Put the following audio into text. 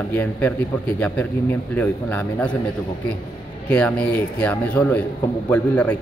También perdí porque ya perdí mi empleo y con las amenazas me tocó que quedarme solo, como vuelvo y le reitero.